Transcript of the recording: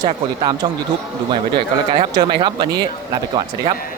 แชร์กดติดตามช่อง YouTube ดูใหม่ไว้ด้วยก็แล้วกันนะครับเจอใหม่ครับวันนี้ลาไปก่อนสวัสดีครับ